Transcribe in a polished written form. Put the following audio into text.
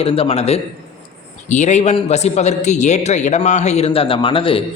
இருந்த மனது, இறைவன் வசிப்பதற்கு ஏற்ற இடமாக இருந்த அந்த மனது.